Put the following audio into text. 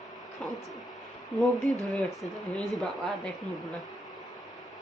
খাচ্ছে, নখ দিয়ে ধরে রাখছে। এই যে বাবা, দেখ নখগুলা।